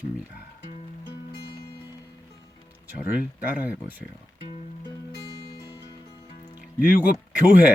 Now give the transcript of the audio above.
저를 따라해 보세요. 일곱 교회.